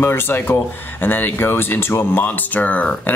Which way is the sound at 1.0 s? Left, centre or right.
Left.